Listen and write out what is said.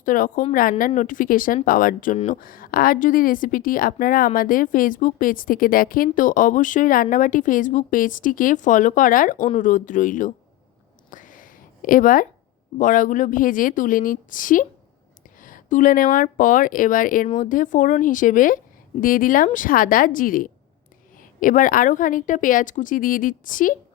রকম রান্নার নোটিফিকেশান পাওয়ার জন্য। আর যদি রেসিপিটি আপনারা আমাদের ফেসবুক পেজ থেকে দেখেন তো অবশ্যই রান্নাবাটি ফেসবুক পেজটিকে ফলো করার অনুরোধ রইল। এবার বড়াগুলো ভেজে তুলে নিচ্ছি। তুলে নেওয়ার পর এবার এর মধ্যে ফোড়ন হিসেবে দিয়ে দিলাম সাদা জিরে। এবার আরও খানিকটা পেঁয়াজ কুচি দিয়ে দিচ্ছি।